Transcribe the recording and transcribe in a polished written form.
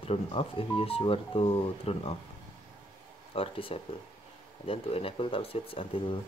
Turn off if you sure to turn off or disable, and then to enable, tap switch until.